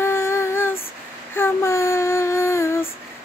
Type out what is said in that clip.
Jamás.